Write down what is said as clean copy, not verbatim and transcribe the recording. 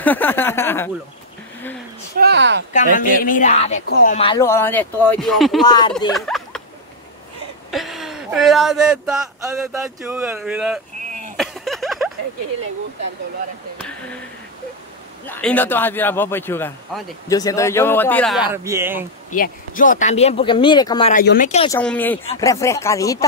Músculo. Cama, mira, de cómalo, donde estoy, Dios guarde. Mira dónde está Sugar, mira. Es que sí le gusta el dolor a este bicho. Y no te vas a tirar vos, pues, Sugar. ¿Dónde? Yo siento que yo me voy a tirar bien. Bien. Yo también, porque mire, cámara, yo me quedo echando mi refrescadita.